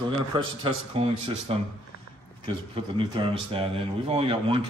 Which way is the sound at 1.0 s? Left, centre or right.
Centre.